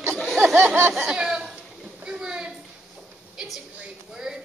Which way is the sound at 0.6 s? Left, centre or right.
Right.